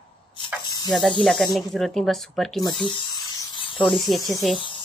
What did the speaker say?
ज़्यादा गीला करने की ज़रूरत नहीं, बस ऊपर की मिट्टी थोड़ी सी अच्छे से।